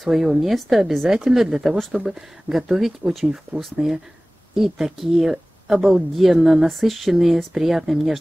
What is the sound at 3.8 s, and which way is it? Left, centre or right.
Speech, right.